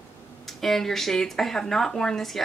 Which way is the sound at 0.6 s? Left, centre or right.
Centre.